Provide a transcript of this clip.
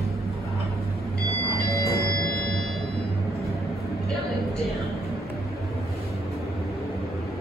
Going down.